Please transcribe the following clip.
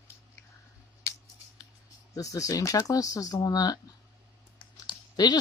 Is this the same checklist as the one that... They just